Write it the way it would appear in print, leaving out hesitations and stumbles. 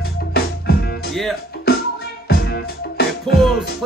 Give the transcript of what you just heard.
Yeah. It pulls.